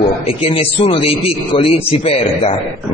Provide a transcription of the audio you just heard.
E che nessuno dei piccoli si perda.